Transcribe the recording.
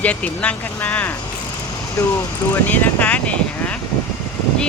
ยายติ๋มนั่งข้างหน้า ดูอันนี้นะคะเนี่ยฮะ